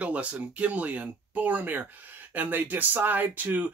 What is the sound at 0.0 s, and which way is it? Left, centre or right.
Speech, right.